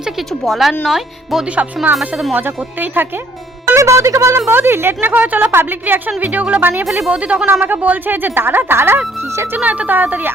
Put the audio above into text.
কিছু বলার নয়, বৌদি সবসময় আমার সাথে মজা করতেই থাকে। আমি বৌদিকে বললাম, বৌদি লেট না করে চলো পাবলিক রিয়াকশন ভিডিওগুলো বানিয়ে ফেলি। বৌদি তখন আমাকে বলছে যে দাঁড়া দাঁড়া, কিসের জন্য এত তাড়াতাড়ি?